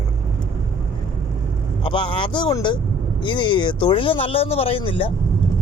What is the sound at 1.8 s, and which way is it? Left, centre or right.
Speech, centre.